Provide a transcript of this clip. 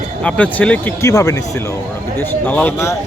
আপনার ছেলেকে কিভাবে নিচ্ছিল ওরা বিদেশ দালাল?